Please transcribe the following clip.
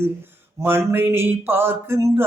மண்ணை நீ பார்க்கின்ற.